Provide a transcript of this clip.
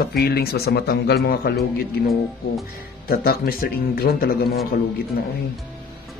Feelings basta matanggal, mga kalugit, Ginoo ko. Tatak Mr. Ingrown talaga, mga kalugit na oy.